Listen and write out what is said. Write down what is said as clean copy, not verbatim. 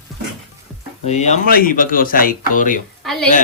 നമ്മളെ ഹിബക്ക് കുറച്ച് ഐക്കോറിയോ. അല്ല.